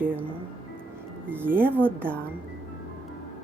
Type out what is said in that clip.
Є вода.